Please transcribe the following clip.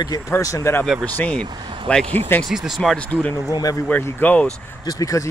Arrogant person that I've ever seen. Like, he thinks he's the smartest dude in the room everywhere he goes just because he